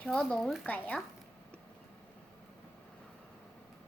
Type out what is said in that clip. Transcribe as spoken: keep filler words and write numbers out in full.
저 놓을까요?